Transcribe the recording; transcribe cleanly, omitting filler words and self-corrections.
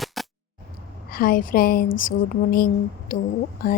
Hi friends, good morning. તો.